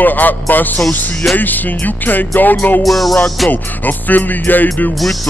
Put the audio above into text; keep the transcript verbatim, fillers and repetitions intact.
I by association, you can't go nowhere I go. Affiliated with the